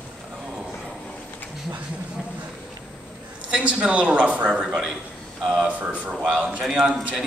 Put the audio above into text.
Oh. Things have been a little rough for everybody for a while. And Jenny.